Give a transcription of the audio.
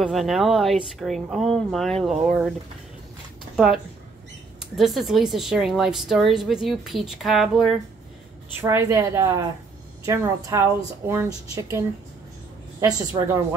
Vanilla ice cream. Oh my Lord. But this is Lisa sharing life stories with you. Peach cobbler. Try that General Tso's orange chicken. That's just regular.